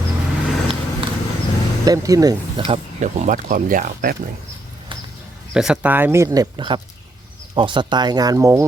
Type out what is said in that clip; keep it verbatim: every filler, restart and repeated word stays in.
เล่มที่หนึ่งนะครับ เดี๋ยวผมวัดความยาวแป๊บหนึ่ง เป็นสไตล์มีดเหน็บนะครับ ออกสไตล์งานม้ง